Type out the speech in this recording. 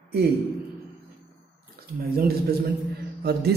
A. So maximum displacement or this.